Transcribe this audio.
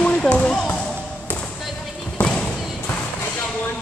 Want to go with?